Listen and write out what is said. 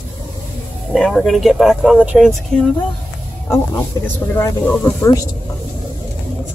Now we're going to get back on the TransCanada. Oh, no, I guess we're driving over first.